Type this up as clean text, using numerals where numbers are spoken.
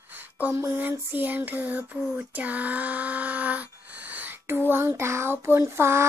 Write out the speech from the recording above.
ก็เหมือนเสียงเธอพูดจา ดวงดาวบนฟ้า